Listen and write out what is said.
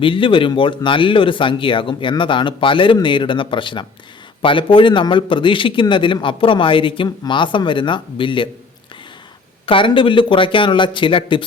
Bill വരുമ്പോൾ നല്ലൊരു സംഖ്യയാകും എന്നതാണ് പലരും നേരിടുന്ന പ്രശ്നം. പലപ്പോഴും നമ്മൾ പ്രതീക്ഷിക്കുന്നതിലും അപ്പുറമായിരിക്കും മാസം വരുന്ന bill. Current bill കുറയ്ക്കാനുള്ള ചില ടിപ്സ്.